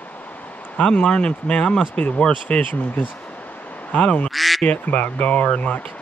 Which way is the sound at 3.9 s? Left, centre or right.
Left.